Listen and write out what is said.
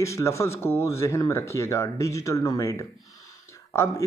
इस लफ्ज़ को जहन में रखिएगा, डिजिटल नोमेड। अब।